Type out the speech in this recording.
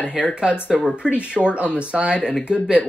Haircuts that were pretty short on the side and a good bit